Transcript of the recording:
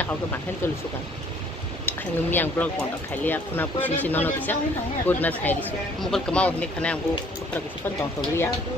Hor khe bangkhe choli suka. Ang miyang vlog bondo khailiya, khuna pusi si nono kisa good night khai risi. Mobile kwmao hinwi khana ang bo bwkhra kisa phano tongthokliya.